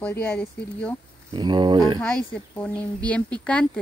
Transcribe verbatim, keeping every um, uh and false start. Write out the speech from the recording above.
Podría decir yo. Oh, yeah. Ajá, y se ponen bien picantes.